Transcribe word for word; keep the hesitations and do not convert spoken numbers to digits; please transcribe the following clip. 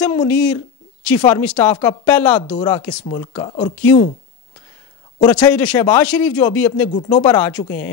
Munir chief army staff का पहला दौरा किस मुल्क का और क्यों? और अच्छा, ये जो शहबाज शरीफ जो अभी अपने घुटनों पर आ चुके हैं।